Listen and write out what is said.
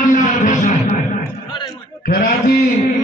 घोषणा। खराजी।